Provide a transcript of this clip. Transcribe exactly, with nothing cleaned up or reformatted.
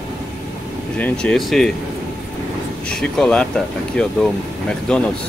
Gente, esse chocolate aqui, ó, do McDonald's.